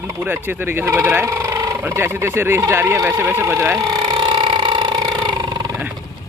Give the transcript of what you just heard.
पूरे अच्छे तरीके से बज रहा है और जैसे जैसे रेस जा रही है वैसे वैसे बज रहा है।